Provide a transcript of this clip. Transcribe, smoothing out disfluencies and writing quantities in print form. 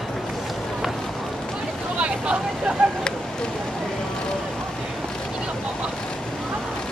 빨리 들어가야겠다.